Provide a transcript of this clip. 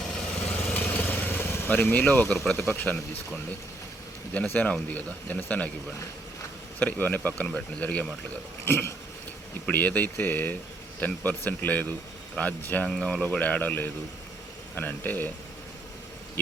మరి మీలో ఒకరు ప్రతిపక్షాన్ని తీసుకోండి. జనసేన ఉంది కదా, జనసేనకి ఇవ్వండి. సరే, ఇవన్నీ పక్కన పెట్టండి, జరిగే మాటలు కాదు. ఇప్పుడు ఏదైతే 10% లేదు, రాజ్యాంగంలో కూడా ఏడా లేదు అని అంటే.